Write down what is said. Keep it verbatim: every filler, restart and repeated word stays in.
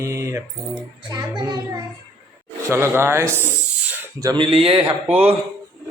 હેપુ અને હું. ચલો ગાઈસ, જમી લઈએ. હેપુ.